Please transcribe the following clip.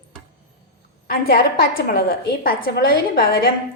5-6 പച്ചമുളക്. ഈ പച്ചമുളകിന് പകരം